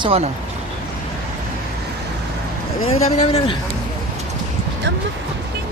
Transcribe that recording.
Su mano. Mira, mira, mira, mira.